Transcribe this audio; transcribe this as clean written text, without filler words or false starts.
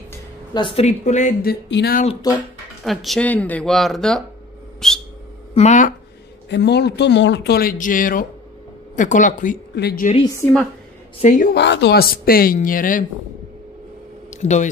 La strip LED in alto accende, guarda, ma è molto molto leggero. Eccola qui, leggerissima. Se io vado a spegnere, dove